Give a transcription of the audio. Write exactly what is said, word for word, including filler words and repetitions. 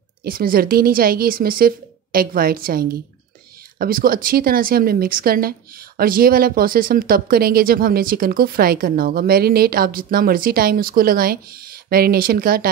इसमें जर्दी नहीं जाएगी, इसमें सिर्फ एग वाइट्स जाएंगी। अब इसको अच्छी तरह से हमने मिक्स करना है और ये वाला प्रोसेस हम तब करेंगे जब हमने चिकन को फ्राई करना होगा। मैरिनेट आप जितना मर्ज़ी टाइम उसको लगाएं, मैरिनेशन का टाइम।